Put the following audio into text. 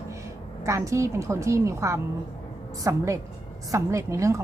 การที่เป็นคนที่มีความสำเร็จในเรื่องของ